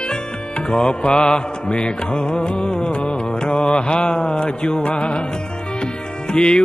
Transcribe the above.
কপাহ মেঘৰ অহা যোৱা।